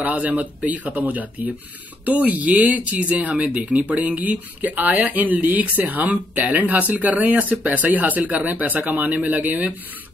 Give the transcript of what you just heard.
फराज अहमद पे ही खत्म हो जाती है। तो ये चीजें हमें देखनी पड़ेंगी कि आया इन लीग से हम टैलेंट हासिल कर रहे हैं या सिर्फ पैसा ही हासिल कर रहे हैं, पैसा कमाने में लगे हुए हैं।